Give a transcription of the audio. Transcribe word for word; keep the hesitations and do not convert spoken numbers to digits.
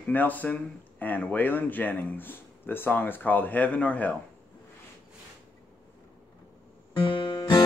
Nelson and Waylon Jennings. This song is called Heaven or Hell.